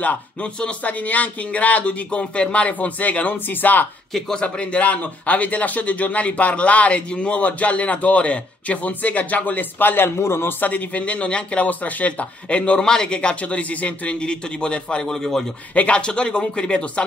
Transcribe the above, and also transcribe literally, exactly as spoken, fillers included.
Non sono stati neanche in grado di confermare Fonseca, non si sa che cosa prenderanno. Avete lasciato i giornali parlare di un nuovo già allenatore, cioè Fonseca già con le spalle al muro, non state difendendo neanche la vostra scelta. È normale che i calciatori si sentono in diritto di poter fare quello che vogliono. E i calciatori comunque, ripeto, stanno